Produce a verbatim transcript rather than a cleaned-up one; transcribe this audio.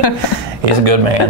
He's a good man.